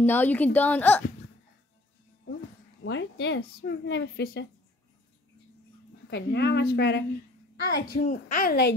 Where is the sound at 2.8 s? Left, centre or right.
Left.